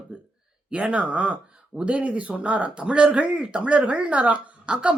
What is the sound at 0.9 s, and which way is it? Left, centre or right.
Speech, right.